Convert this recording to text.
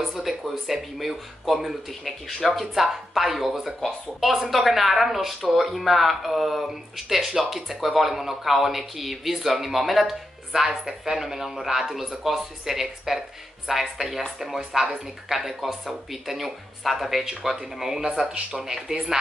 Proizvode koji u sebi imaju gomilu tih nekih šljokica, pa i ovo za kosu. Osim toga, naravno što ima te šljokice koje volim ono kao neki vizualni moment, zaista je fenomenalno radilo za kosu i serija Expert zaista jeste moj saveznik kada je kosa u pitanju, sada već godinama unazad, što negde i zna.